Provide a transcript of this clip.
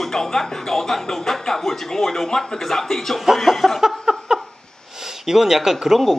Cáu gắt, có thằng đầu đất cả buổi chỉ có ngồi đầu mắt với cái giám thị trông. 이건 약간 그런.